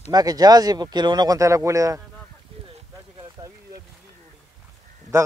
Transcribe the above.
ما کې جهاز یې کیلونه غونته لګولې ده. دا چې کله تاویږي، دا بجلي جوړوي. دغه.